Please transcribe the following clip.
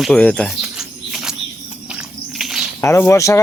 তো এটা আরো বর্ষাকাল।